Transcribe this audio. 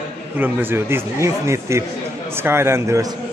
Különböző Disney Infinity, Skylanders.